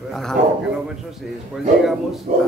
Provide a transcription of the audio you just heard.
4 kilómetros, y después llegamos.